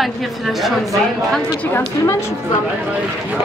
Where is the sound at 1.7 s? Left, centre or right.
Left.